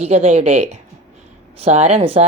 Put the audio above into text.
ലൗകികതയുടെ സാരനിസാ.